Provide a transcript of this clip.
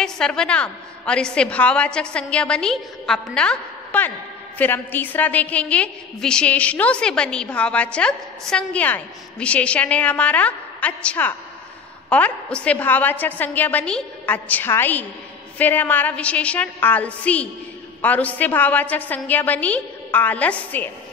सर्वनाम और इससे भाववाचक संज्ञा बनी अपनापन। फिर हम तीसरा देखेंगे विशेषणों से बनी भाववाचक संज्ञाएं। विशेषण है हमारा अच्छा और उससे भाववाचक संज्ञा बनी अच्छाई। फिर है हमारा विशेषण आलसी और उससे भाववाचक संज्ञा बनी आलस्य।